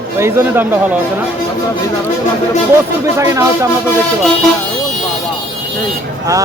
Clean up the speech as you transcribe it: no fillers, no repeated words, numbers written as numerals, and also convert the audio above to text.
এই জন্য দামটা ভালো আছে না? প্রচুর বেচা কেনা হচ্ছে, আমরা তো দেখতে পাচ্ছি।